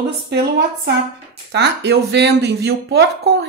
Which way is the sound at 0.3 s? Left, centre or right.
Right.